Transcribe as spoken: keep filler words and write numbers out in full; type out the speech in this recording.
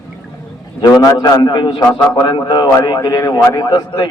जीवनाच्या अंतिम श्वासापर्यंत वारी केली आणि वारीतच ते.